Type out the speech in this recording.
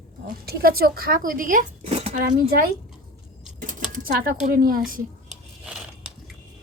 ঠিক আছে, ও খাক ওইদিকে, আর আমি যাই চাটা করে নিয়ে আসি।